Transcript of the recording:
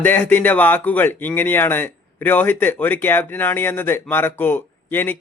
അദ്ദേഹത്തിന്റെ വാക്കുകൾ ഇങ്ങനെയാണ്: രോഹിത് ഒരു ക്യാപ്റ്റനാണ് എന്നത് മറക്കൂ. എനിക്ക്.